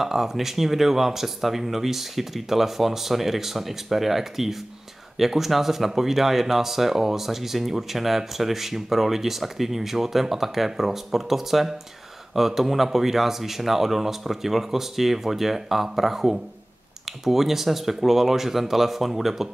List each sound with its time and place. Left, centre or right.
0.0 s speech: centre